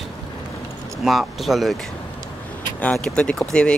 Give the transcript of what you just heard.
Maar het is wel leuk. Ja, ik heb het op tv.